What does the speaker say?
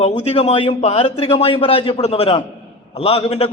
ഭൗതികമായും പാരത്രികമായും പരാജയപ്പെടുന്നവരാണ്. അള്ളാഹുവിന്റെ.